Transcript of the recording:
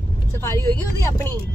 Safari होएगी ओह्दी अपनी।